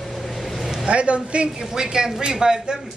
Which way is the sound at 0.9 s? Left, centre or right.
Right.